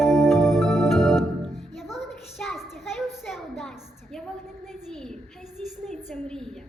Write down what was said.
Я вогник щастя, хай усе удасться. Я вогник надії, хай здійсниться мрія.